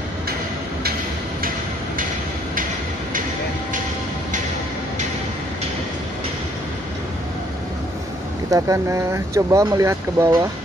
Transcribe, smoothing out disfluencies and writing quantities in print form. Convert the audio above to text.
Kita akan coba melihat ke bawah.